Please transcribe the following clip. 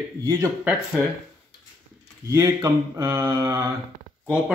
ये जो पेक्स है ये कॉपर।